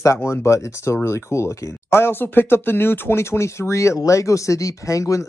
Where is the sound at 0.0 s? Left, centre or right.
Left.